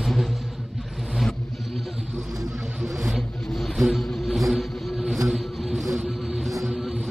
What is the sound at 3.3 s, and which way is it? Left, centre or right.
Vehicle, centre.